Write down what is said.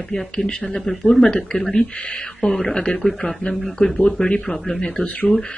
भी आपकी इंशाल्लाह भरपूर मदद करूँगी। और अगर कोई प्रॉब्लम, कोई बहुत बड़ी प्रॉब्लम है तो ज़रूर।